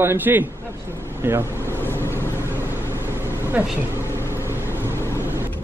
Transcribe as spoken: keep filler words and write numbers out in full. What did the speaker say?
نمشي؟ ابشر. يلا. ابشر.